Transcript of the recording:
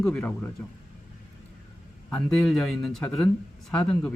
등급이라고 그러죠. 안 되어 있는 차들은 4등급.